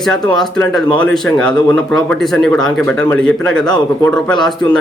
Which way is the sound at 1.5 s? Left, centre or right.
Centre.